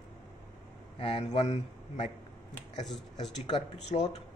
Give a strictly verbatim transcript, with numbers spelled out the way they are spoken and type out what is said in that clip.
and one S D card slot.